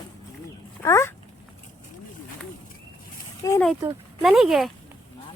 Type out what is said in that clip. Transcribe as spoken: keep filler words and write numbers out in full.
ಆ, ಏನಾಯ್ತು ನನಗೆ?